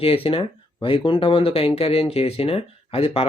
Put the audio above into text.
చేసిన, వైకుంఠమందు కైంకర్యం చేసిన అది.